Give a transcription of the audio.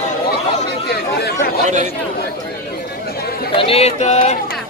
Caneta.